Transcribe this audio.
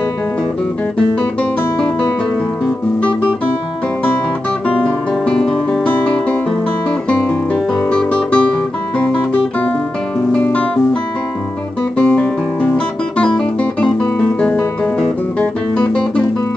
(no speech)